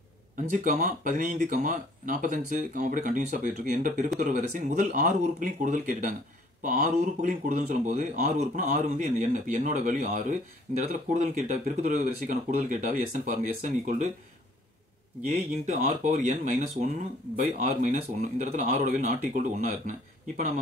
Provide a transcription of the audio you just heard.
5, 15, 45, அப்படி கண்டினியூஸாக போயிட்டு இருக்கு என்ற பெருக்குத்தொடர் வரிசையின் முதல் ஆறு உறுப்புகளையும் கூடுதல் கேட்டுட்டாங்க. இப்போ ஆறு உறுப்புகளையும் கூடுதல்னு சொல்லும்போது ஆறு உறுப்புனா ஆறு வந்து என்ன, இப்போ என்னோட வேல்யூ ஆறு. இந்த இடத்துல கூடுதல் கேட்டா, பெருக்குத்தொடர் வரிசைக்கான கூடுதல் கேட்டாவே Sn form Sn equal to a into r power n minus 1 by r minus 1. இந்த இடத்துல ஆரோட value not equal to ஒன்னா இருக்குன்னு. இப்போ நம்ம